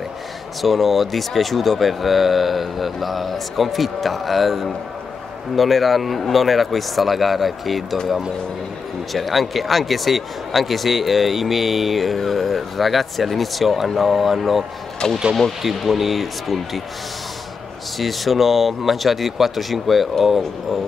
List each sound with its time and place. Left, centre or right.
0.6 s speech: centre
9.1 s speech: centre
15.0 s speech: centre
15.6 s speech: centre
17.9 s speech: centre